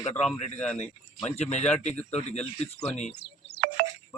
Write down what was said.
వెంకటరామరెడ్డి గారిని మంచి మెజార్టీ తోటి గెలిపించుకొని.